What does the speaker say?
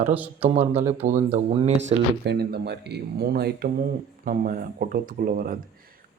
தரை சுத்தமாக இருந்தாலே போதும். இந்த உண்ணி, செல்லு, பேன் இந்த மாதிரி 3 ஐட்டமும் நம்ம கொட்டகத்துக்குள்ளே வராது.